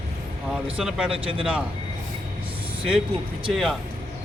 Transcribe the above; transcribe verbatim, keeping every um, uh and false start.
ఆ, విస్సన్నపేటకు చెందిన సేకు పిచ్చయ్య.